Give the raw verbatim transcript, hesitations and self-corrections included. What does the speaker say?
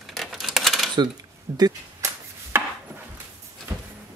So this.